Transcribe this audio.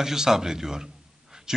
Karşı sabrediyor.